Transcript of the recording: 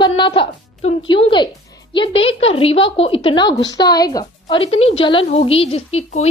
बनना था, तुम क्यों गई? ये देखकर रीवा को इतना गुस्सा आएगा और इतनी जलन होगी जिसकी कोई।